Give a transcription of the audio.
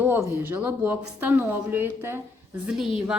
Довгий желобок встановлюєте зліва.